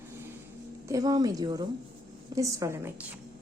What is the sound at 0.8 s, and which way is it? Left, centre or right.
A woman's voice, centre.